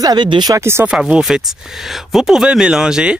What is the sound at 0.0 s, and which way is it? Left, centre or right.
Speech, right.